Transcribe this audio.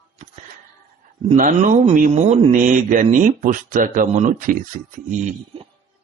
నన్ను మేము నేగని పుస్తకమును చేసితి.